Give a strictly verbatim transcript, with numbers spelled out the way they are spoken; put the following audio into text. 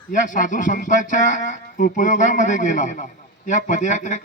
या साधू संतांच्या उपयोगामध्ये गेला. या पदयात्रे.